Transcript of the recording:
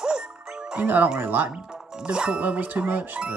Even though I don't really like difficult levels too much, but.